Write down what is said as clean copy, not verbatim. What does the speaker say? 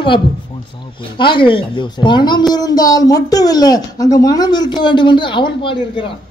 பாப்பு. ஆகவே பணம் இருந்தால் மட்டுமில்லை, அங்கே மனம் இருக்க வேண்டும் என்று அவன் பாடியிருக்கிறான்.